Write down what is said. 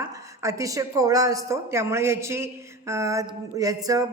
अतिशय कोवळा असतो, त्यामुळे याचं.